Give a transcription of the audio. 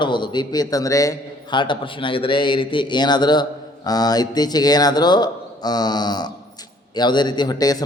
ಮಾಡ್ಬೋದು. BP ಇತ್ತಂದರೆ, heart operation ಆಗಿದ್ದರೆ, ಈ ರೀತಿ ಏನಾದರೂ ಇತ್ತೀಚೆಗೆ ಏನಾದರೂ ಯಾವುದೇ ರೀತಿ ಹೊಟ್ಟೆಗೆ.